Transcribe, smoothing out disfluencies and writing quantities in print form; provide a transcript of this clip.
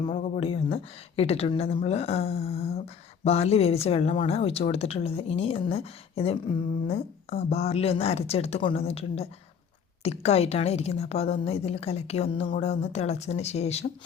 മുളക് പൊടിയും ഒന്ന് ഇട്ടിട്ടുണ്ട്. നമ്മൾ ബാർലി വേവിച്ച വെള്ളമാണ് ഒഴിച്ചു കൊടുത്തിട്ടുള്ളത്. ഇനി ഒന്ന് ഇത് ബാർലി ഒന്ന് അരച്ചെടുത്ത് കൊണ്ടുവന്നിട്ടുണ്ട്. തിക്കായിട്ടാണ് ഇരിക്കുന്നത്. അപ്പോൾ അതൊന്ന് ഇതിൽ കലക്കി ഒന്നും കൂടെ ഒന്ന് തിളച്ചതിന് ശേഷം.